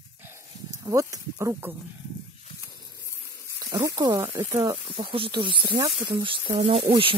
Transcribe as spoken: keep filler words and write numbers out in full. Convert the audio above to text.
Вот руккола. Руккола — это, похоже, тоже сорняк, потому что она очень